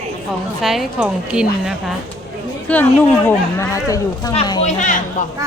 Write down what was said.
ของใช้ของกินนะคะ เครื่องนุ่งห่มนะคะ จะอยู่ข้างในนะคะ